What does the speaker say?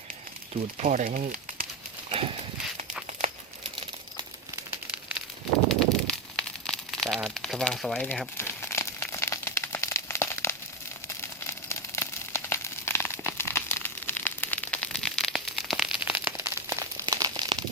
จูดพ่อได้มัน สะอาดสว่างสวัยนะครับ